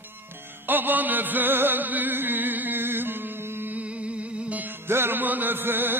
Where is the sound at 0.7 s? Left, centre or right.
Right.